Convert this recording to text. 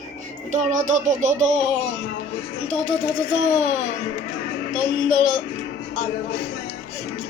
Da da da da da don. Da da da da don. Don da. Allah.